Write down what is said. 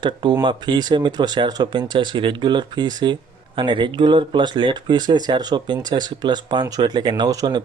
ટુમાં fee છે મિત્રો, 485 regular fee છે અને regular plus late fee છે 485 પ્લસ 500, એટલે કે 900.